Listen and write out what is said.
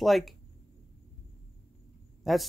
Like, that's